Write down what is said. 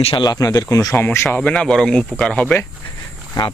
ইনশাল্লাহ আপনাদের কোনো সমস্যা হবে না, বরং উপকার হবে।